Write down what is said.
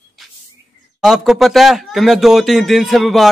आपको पता है कि मैं 2-3 दिन से बीमार।